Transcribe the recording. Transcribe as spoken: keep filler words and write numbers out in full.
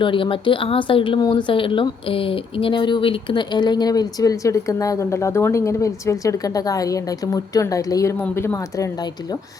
മറ്റ് ആ സൈഡിൽ മൂന്ന് സൈഡിലും ഇങ്ങനെ ഒരു വലിക്കുന്ന ഇല ഇങ്ങനെ വലിച്ച് വലിച്ചെടുക്കുന്ന ഇതുണ്ടല്ലോ, അതുകൊണ്ട് ഇങ്ങനെ വലിച്ച് വലിച്ചെടുക്കേണ്ട കാര്യം ഉണ്ടായിട്ടില്ല, മുറ്റം ഉണ്ടായിട്ടില്ല, ഈ ഒരു മുമ്പിൽ മാത്രമേ ഉണ്ടായിട്ടുള്ളൂ.